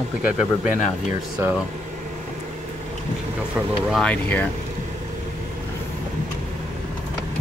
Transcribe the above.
Don't think I've ever been out here, so I can go for a little ride here.